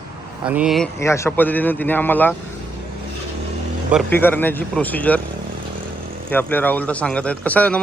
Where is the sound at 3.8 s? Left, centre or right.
Centre.